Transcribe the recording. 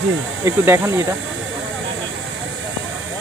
একটু দেখান এটা।